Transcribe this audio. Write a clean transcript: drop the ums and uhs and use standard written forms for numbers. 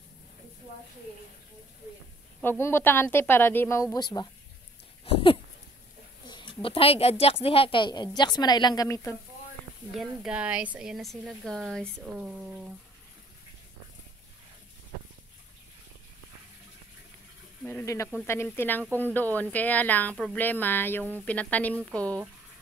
Huwag mong butang ante para di maubos ba. Butang Ajax diha kay Ajax man na ilang gamiton. Yan guys, ayan na sila guys. Oh. Meron din akong tanim tinangkong doon, kaya lang ang problema yung pinatanim ko.